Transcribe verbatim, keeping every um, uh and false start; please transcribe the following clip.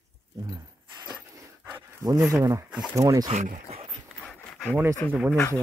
음. 뭔 냄새가 나. 병원에 있었는데. 병원에 있었는데 뭔 냄새가.